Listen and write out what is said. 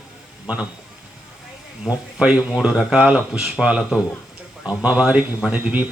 మనం 33 రకాల పుష్పాలతో అమ్మవారికి మణిద్వీప.